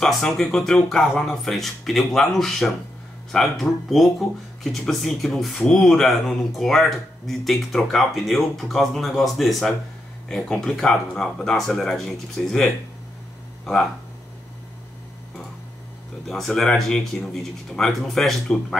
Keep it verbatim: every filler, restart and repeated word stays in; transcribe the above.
Situação que eu encontrei o carro lá na frente, o pneu lá no chão, sabe? Por pouco que, tipo assim, que não fura, não, não corta e tem que trocar o pneu por causa de um negócio desse, sabe? É complicado, mano. Ó, vou dar uma aceleradinha aqui pra vocês verem. Olha lá. Ó, deu uma aceleradinha aqui no vídeo aqui. Tomara que não feche tudo. Mas